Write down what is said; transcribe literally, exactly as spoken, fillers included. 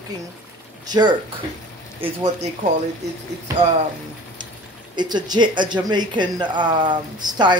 Jerk is what they call it. It's it's um it's a, J- a Jamaican um, style.